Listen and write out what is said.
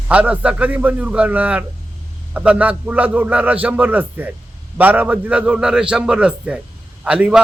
हा रस्ता कधी मंजूर करणार? आता नागपूरला जोडणारा 100 रस्ते आहेत, बारामतीला जोडणारे 100 रस्ते आहेत, अलिबाग.